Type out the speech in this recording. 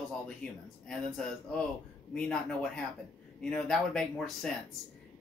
All the humans and then says, oh, me not know what happened. You know, that would make more sense.